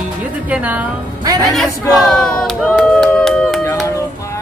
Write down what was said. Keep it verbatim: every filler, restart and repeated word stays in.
YouTube channel Menes Go. Jangan lupa.